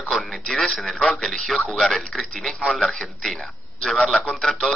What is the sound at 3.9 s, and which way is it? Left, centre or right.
Speech, centre.